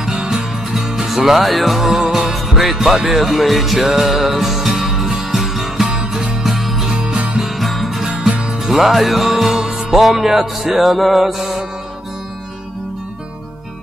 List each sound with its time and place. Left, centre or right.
0.2 s music: right
0.7 s music: centre
2.3 s music: centre
5.9 s music: right
6.4 s music: centre
6.9 s music: right
7.4 s music: centre
8.2 s music: right
8.6 s music: centre
10.8 s mantra: centre